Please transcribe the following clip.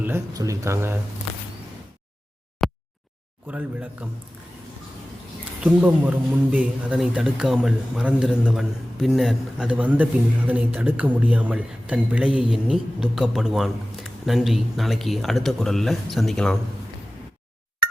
சொல்லியிருக்காங்க. குறள் விளக்கம். துன்பம் வரும் முன்பே அதனை தடுக்காமல் மறந்திருந்தவன் பின்னர் அது வந்த பின் அதனை தடுக்க முடியாமல் தன் பிழையை எண்ணி துக்கப்படுவான். நன்றி. நாளைக்கு அடுத்த குறளில் சந்திக்கலாம்.